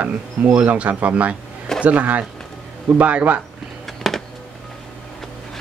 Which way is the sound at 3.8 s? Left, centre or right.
Centre.